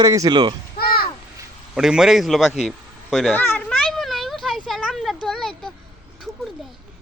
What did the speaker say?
মরে গেছিল? ওটা মরে গেছিল পাখি পয়রা। আর মাই মনে হয় উঠাইছিল, আমরা ধরলে তো ঠুকুর দেয়।